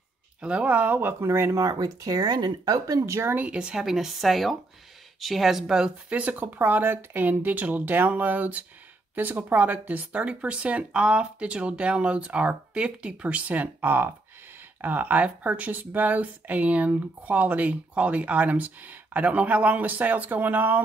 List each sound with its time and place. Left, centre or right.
0.4 s speech: right
1.5 s speech: right
3.3 s speech: centre
6.0 s speech: right